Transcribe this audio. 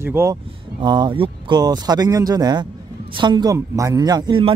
그리고 400년 전에 상금 만냥 1만.